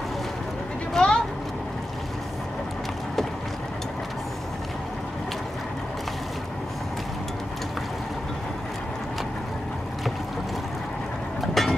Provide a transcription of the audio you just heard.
Did you ball?